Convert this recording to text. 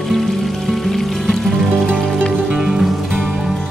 (no speech)